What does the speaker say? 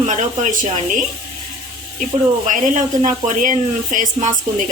మరొక విషయం అండి, ఇప్పుడు వైరల్ అవుతున్న Korean face mask ఉంది.